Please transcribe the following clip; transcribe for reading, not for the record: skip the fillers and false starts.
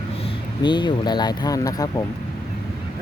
มีอยู่หลายๆท่านนะครับผม